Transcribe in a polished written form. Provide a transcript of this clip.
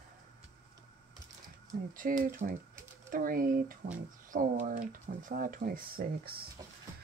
22, 23, 24, 25, 26.